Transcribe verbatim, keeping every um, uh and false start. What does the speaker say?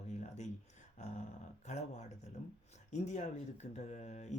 வகையில் அதை களவாடுதலும், இந்தியாவில் இருக்கின்ற.